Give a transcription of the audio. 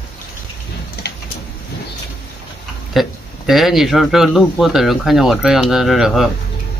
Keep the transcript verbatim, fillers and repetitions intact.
等等下，你说这路过的人看见我这样在这里后。